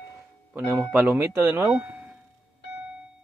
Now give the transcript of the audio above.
Ponemos palomita de nuevo.